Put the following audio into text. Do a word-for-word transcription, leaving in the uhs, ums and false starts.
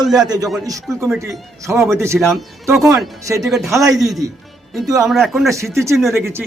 দেওয়াতে যখন school committee সভাপতি ছিলাম তখন সেটিকে ঢালাই দিয়ে দিই, কিন্তু আমরা এখন না স্মৃতিচিহ্ন রেখেছি।